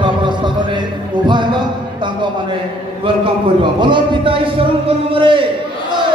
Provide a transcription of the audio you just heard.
ଆପଣା ସ୍ଥାନରେ ଉଭା ହେବା, ତାଙ୍କୁ ଆମେ welcome କରିବା। ବୋଲ ପିତା ଈଶ୍ୱରଙ୍କ ନାମରେ।